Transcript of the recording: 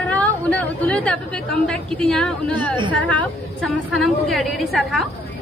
ᱥᱟᱨᱦᱟᱣ, ᱩᱱᱟᱹᱜ ᱫᱩᱞᱟᱹᱲ ᱛᱮ ᱟᱯᱮ ᱯᱮ ᱠᱟᱢ ᱵᱮᱠ ᱠᱤᱫᱤᱧᱟ, ᱩᱱᱟᱹᱜ ᱥᱟᱨᱦᱟᱣ, ᱥᱟᱱᱟᱢ ᱠᱚᱜᱮ ᱟᱹᱰᱤ ᱟᱹᱰᱤ ᱥᱟᱨᱦᱟᱣ᱾